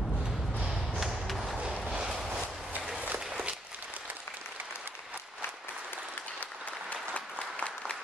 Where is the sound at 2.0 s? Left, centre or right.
Centre.